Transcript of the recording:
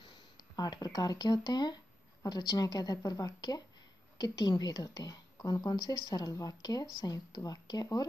8 प्रकार के होते हैं और रचना के आधार पर वाक्य के 3 भेद होते हैं। कौन कौन से? सरल वाक्य, संयुक्त वाक्य और